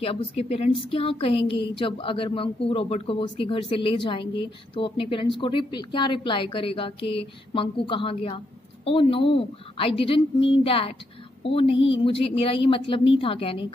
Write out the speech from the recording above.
कि अब उसके पेरेंट्स क्या कहेंगे जब अगर मंकू रोबोट को वो उसके घर से ले जाएंगे तो वो अपने पेरेंट्स को क्या रिप्लाई करेगा कि मंकू कहाँ गया। Oh no, I didn't mean that. ओ नहीं, मुझे मेरा ये मतलब नहीं था कहने।